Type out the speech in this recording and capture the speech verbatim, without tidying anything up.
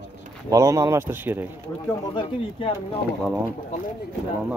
Balonni almashtirish kerak. O'tgan bozor kelib ikki yarim mingdan. Balon balonni.